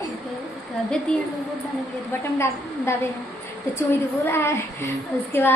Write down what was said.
उसके बाद भेज दिए हम लोग वोट डालने के लिए, तो बटन दाबे हैं तो चोरी तो बोला है। उसके बाद।